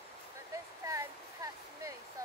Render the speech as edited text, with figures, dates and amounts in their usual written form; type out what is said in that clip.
But this time he passed me, so.